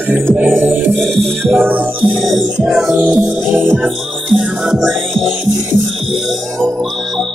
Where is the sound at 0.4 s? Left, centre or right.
Right.